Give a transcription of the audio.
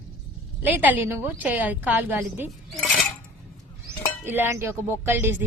లే తల్లి, నువ్వు కాలు గాలిద్ది. ఇలాంటి ఒక బొక్కలు డిష్.